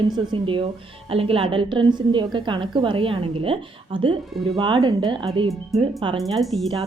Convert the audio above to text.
ന്റെയോ അല്ലെങ്കിൽ അഡൽട്രൻസിന്റെയോ ഒക്കെ കണക്ക് പറയുകയാണെങ്കിൽ അത് ഒരുപാടുണ്ട്. അത് ഇന്ന് പറഞ്ഞാൽ തീരാ.